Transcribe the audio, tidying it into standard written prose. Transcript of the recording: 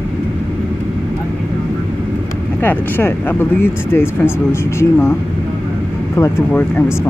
I gotta check. I believe today's principle is Ujima, collective work and responsibility.